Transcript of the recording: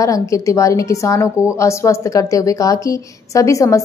अंकित तिवारी ने किसानों को आश्वस्त करते हुए कहा कि सभी समस्या।